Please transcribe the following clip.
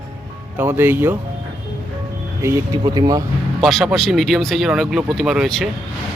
তার মধ্যে এই একটি প্রতিমা, পাশাপাশি মিডিয়াম সাইজের অনেকগুলো প্রতিমা রয়েছে।